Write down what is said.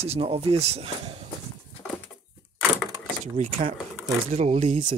It's not obvious. Just to recap, those little leads,